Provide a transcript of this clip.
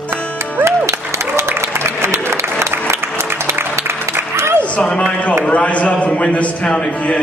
Thank you. A song of mine called Rise Up and Win This Town Again.